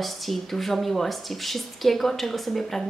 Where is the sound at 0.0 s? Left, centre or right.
Centre.